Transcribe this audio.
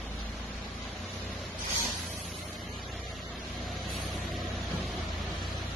(no speech)